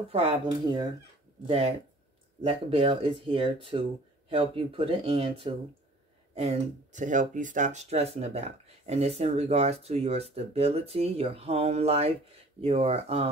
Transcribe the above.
Problem here that Lecabel is here to help you put an end to and to help you stop stressing about. And it's in regards to your stability, your home life, your